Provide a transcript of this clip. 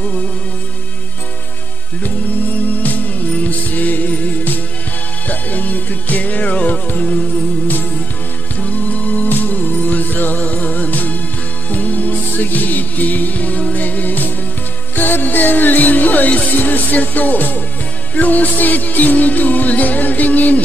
Lung se ta in ka care of nu tu zan pung sagi ti le ka deling hoi sil sel to lung si tim tu le ding in.